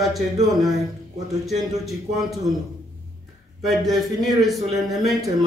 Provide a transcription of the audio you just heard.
Lacedonia 451 per definire solennemente.